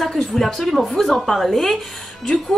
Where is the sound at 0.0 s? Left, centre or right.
Centre.